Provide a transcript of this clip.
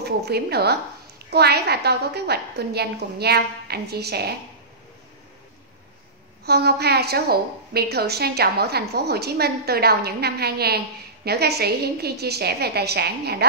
Phù phiếm nữa. Cô ấy và tôi có kế hoạch kinh doanh cùng nhau, anh chia sẻ. Hồ Ngọc Hà sở hữu biệt thự sang trọng ở thành phố Hồ Chí Minh từ đầu những năm 2000. Nữ ca sĩ hiếm khi chia sẻ về tài sản, nhà đất.